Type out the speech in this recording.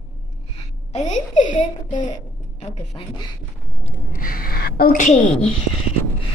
I think the head. Okay, fine. Okay.